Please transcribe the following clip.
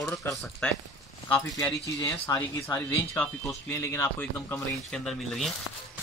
Order कर सकता है। काफ़ी प्यारी चीज़ें हैं, सारी की सारी रेंज काफ़ी कॉस्टली है, लेकिन आपको एकदम कम रेंज के अंदर मिल रही है।